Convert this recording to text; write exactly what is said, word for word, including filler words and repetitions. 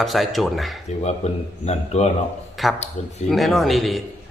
รับสายโจรนะ ที่ว่าเป็นนั่นตัวเนาะ ครับ เป็นฝีมือ แน่นอนอีหลี